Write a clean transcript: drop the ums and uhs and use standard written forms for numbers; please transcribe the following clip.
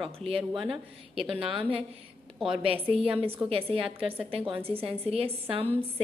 Trochlear हुआ ना, ये तो नाम है। और वैसे ही हम इसको कैसे याद कर सकते हैं, कौन सी सेंसरी है, सम।